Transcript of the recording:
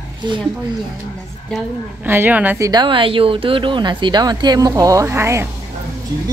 À rồi là gì đó mà dù tôi đủ là gì đó mà thêm một hộ hai à.